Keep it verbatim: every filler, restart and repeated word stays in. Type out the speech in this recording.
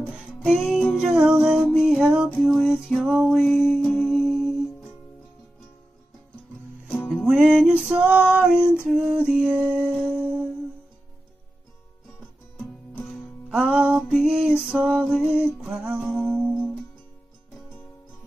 Angel, let me help you with your wings. And when you're soaring through the air, I'll be a solid ground.